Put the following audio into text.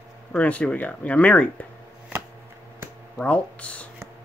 We're going to see what we got. We got Mareep, Ralts,